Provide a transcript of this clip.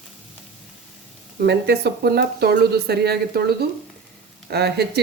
ಮೆಂತ್ಯ ಸೊಪ್ಪನ್ನು ತೊಳೆದು, ಸರಿಯಾಗಿ ತೊಳೆದು ಹೆಚ್ಚಿ.